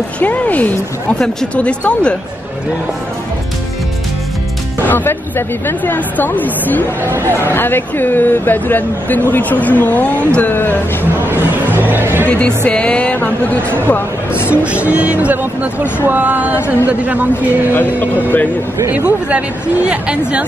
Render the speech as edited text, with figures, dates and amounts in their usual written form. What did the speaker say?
Ok, on fait un petit tour des stands. En fait, vous avez 21 stands ici avec de la nourriture du monde, des desserts, un peu de tout quoi. Sushi, nous avons fait notre choix, ça nous a déjà manqué. Et vous, vous avez pris indien.